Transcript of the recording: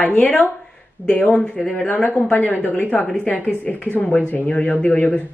Compañero de 11, de verdad, un acompañamiento que le hizo a Cristian, es que es un buen señor, ya os digo yo que es.